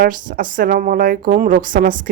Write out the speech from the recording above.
আসসালামু আলাইকুম, রোকসানাস।